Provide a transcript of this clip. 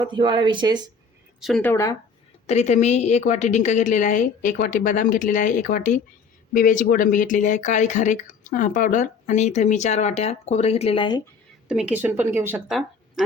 हिवाळा विशेष सुंठवडा. तर इथे मी एक वाटी डिंक घेतलेला आहे, एक वाटी बदाम घेतलेला आहे, एक वाटी बिब्याची गोडंबी घेतलेली आहे, काळी खारीक पावडर आणि इथे मी 4 वाट्या खोबरं घेतलेलं आहे. तुम्ही किसून पण घेऊ शकता.